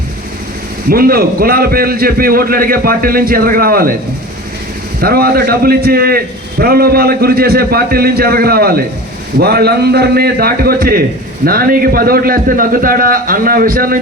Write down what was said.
ముందు కులాల పేర్లు చెప్పి ఓట్లు అడిగే పార్టీల నుంచి ఎదురుకు రావాలి. తర్వాత డబ్బులు ఇచ్చి ప్రలోభాలకు గురి చేసే పార్టీల నుంచి ఎదురుకు రావాలి. వాళ్ళందరినీ దాటుకొచ్చి నానికి 10 ఓట్లు వేస్తే నగ్గుతాడా అన్న విషయం.